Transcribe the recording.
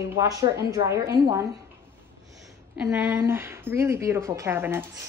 A washer and dryer in one. And then really beautiful cabinets.